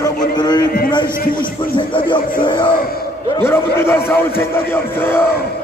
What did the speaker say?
여러분들을 분할시키고 싶은 생각이 없어요. 여러분들과 싸울 생각이 없어요.